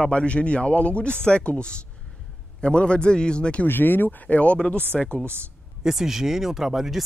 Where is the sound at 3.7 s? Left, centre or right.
Left.